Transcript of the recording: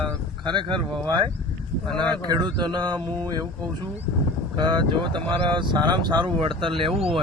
ખરેખર વવાય અને ખેડૂતોને હું એવું કહું છું કે જો તમારે સારામાં સારું વળતર લેવું હોય.